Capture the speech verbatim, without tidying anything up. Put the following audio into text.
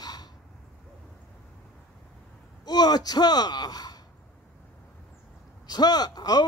우와, 차! 차! 아우.